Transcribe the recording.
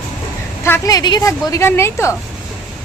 থাকলে এদিকে থাকবো, ওদিকে আর নেই তো।